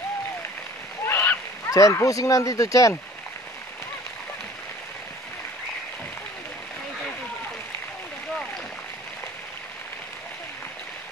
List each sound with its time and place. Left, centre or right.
1.0 s splash: left
1.7 s speech: left